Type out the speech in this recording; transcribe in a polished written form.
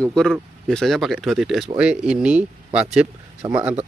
Ngukur biasanya pakai 2 TDS. Pokoknya ini wajib sama.